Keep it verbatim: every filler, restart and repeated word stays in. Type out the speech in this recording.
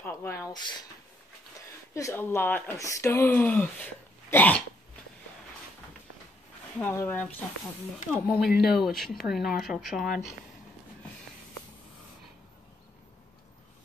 Pop vinyls. Just a lot of stuff. All the random stuff out my window. It's pretty nice outside.